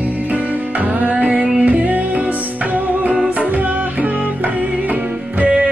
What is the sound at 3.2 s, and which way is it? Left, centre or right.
Music, right.